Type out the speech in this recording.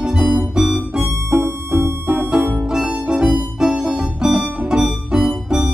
(no speech)